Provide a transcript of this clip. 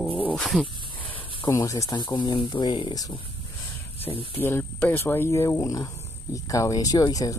Cómo se están comiendo eso. Sentí el peso ahí de una. Y cabeció y se